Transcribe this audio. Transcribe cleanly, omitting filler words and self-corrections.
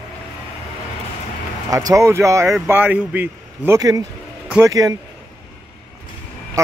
I told y'all, everybody who be looking, clicking.